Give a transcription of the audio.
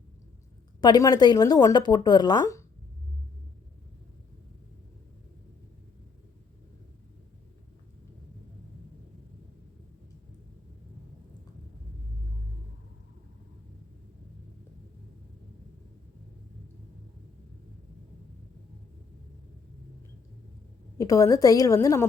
படிமான தையல் வந்து ஒண்டை போட்டு வரலாம். இப்போ வந்து தையல் வந்து நம்ம